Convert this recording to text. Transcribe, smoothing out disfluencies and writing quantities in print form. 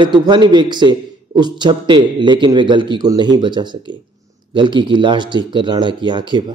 तूफानी वेग से उस झपटे, लेकिन वे गलकी को नहीं बचा सके। गलकी की लाश देखकर राणा की आंखें भर।